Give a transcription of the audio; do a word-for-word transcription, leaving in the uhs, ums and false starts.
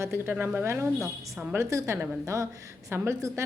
பார்த்துக்கிட்டா நம்ம வேலை வந்தோம்? சம்பளத்துக்கு தானே வந்தோம். சம்பளத்துக்கு தான்.